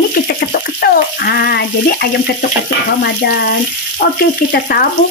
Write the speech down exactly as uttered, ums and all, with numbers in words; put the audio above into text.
Ini kita ketuk-ketuk. Ha, jadi ayam ketuk-ketuk Ramadan. Okey, kita tabur.